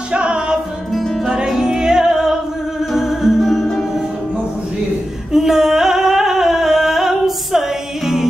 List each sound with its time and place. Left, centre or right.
0.1 s music: right
0.9 s music: centre
1.3 s music: centre
5.3 s music: centre